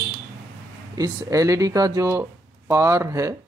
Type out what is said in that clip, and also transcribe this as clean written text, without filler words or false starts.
इस एलईडी का जो पावर है।